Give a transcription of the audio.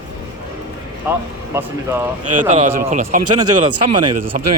아, 맞습니다. 예, 따라가시면 큰일 나. 3,000원 적어놔 3만 원이 되죠. 3,000원.